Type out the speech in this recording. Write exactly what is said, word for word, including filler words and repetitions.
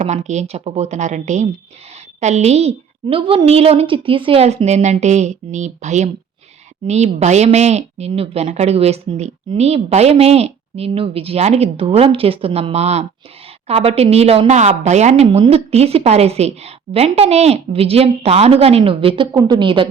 మనకి ఏం చెప్పబోతున్నారంటే, తల్లి, నువ్వు నీలో నుంచి తీసివేయాల్సింది ఏంటంటే నీ భయం. నీ భయమే నిన్ను వెనకడుగు వేస్తుంది. నీ భయమే నిన్ను విజయానికి దూరం చేస్తుందమ్మా. కాబట్టి నీలో ఉన్న ఆ భయాన్ని ముందు తీసి పారేసి వెంటనే విజయం తానుగా నిన్ను వెతుక్కుంటూ నీ దగ్గర.